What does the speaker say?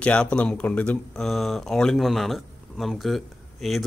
Cap നമുക്കുണ്ട്. ഇതും all in one ആണ്. നമുക്ക് ഏത്